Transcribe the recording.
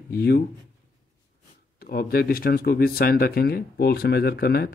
You. तो object distance को भी साइन रखेंगे, पोल से मेजर करना है।